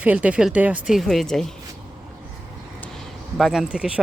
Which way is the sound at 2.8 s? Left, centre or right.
Centre.